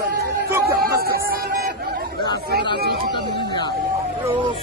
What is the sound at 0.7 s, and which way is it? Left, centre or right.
Music, right.